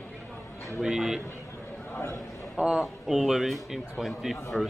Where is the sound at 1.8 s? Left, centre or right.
Left.